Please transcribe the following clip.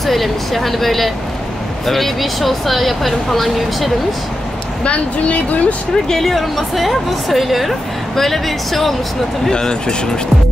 Söylemiş ya hani böyle free bir iş olsa yaparım falan gibi bir şey demiş. Ben cümleyi duymuş gibi geliyorum masaya, bunu söylüyorum. Böyle bir şey olmuş, hatırlıyor musun? Yani şaşırmıştım.